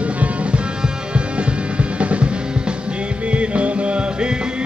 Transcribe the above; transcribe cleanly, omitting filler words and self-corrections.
君の涙。